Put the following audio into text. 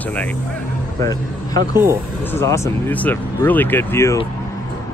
Tonight. But how cool. This is awesome. This is a really good view.